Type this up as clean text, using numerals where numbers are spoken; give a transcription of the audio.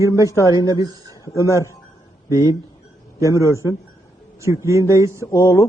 25 tarihinde biz Ömer Bey'in Demirörs'ün çiftliğindeyiz. Oğlu.